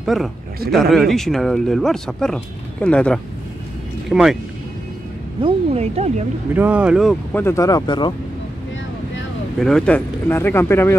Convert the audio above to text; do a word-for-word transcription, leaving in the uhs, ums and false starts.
Perro. Esta es re original, el del Barça, perro. ¿Qué onda detrás? ¿Qué más hay? No, una Italia, mirá. Mirá, loco, ¿cuánto estará, perro? Pero esta es una re campera, amigo.